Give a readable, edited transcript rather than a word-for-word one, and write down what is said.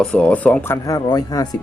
ศ 2550